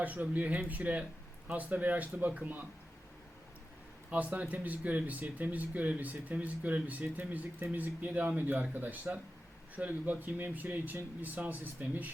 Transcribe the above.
Başvurabiliyor. Hemşire, hasta ve yaşlı bakımı, hastane temizlik görevlisi, temizlik görevlisi, temizlik görevlisi, temizlik, temizlik diye devam ediyor arkadaşlar. Şöyle bir bakayım, hemşire için lisans istemiş.